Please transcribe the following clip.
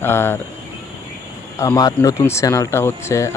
আর আমার নতুন চ্যানেলটা হচ্ছে।